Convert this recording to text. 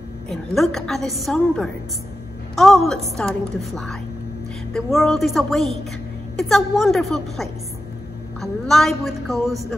And look at the songbirds, all starting to fly. The world is awake. It's a wonderful place, alive with